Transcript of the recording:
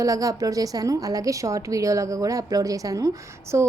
లాగా అప్లోడ్ చేశాను, అలాగే షార్ట్ వీడియో లాగా కూడా అప్లోడ్ చేశాను. సో.